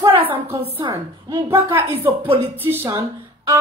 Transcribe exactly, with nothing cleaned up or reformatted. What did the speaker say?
Far as I'm concerned, Mbaka is a politician.